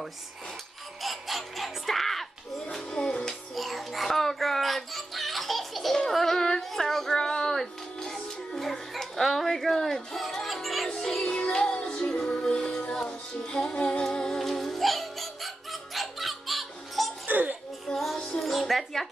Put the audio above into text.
Stop! Oh god. Oh, it's so gross. Oh my god. That's yucky.